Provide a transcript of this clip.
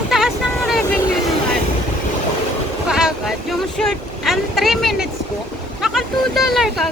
Taas ng revenue ng ano, kaagad. Yung short, ang 3 minutes ko, naka $2 ka.